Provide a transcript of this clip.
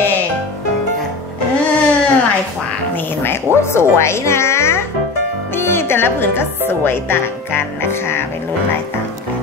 ลายขวางนี่เห็นไหมโอ้สวยนะ นี่แต่ละผืนก็สวยต่างกันนะคะเป็นลวดลายต่างกัน